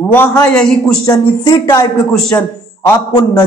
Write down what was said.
वहां यही क्वेश्चन, इसी टाइप के क्वेश्चन आपको।